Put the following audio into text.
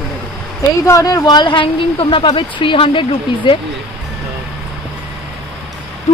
এই ধরনের wall hanging তোমরা পাবে 300 রুপিসে।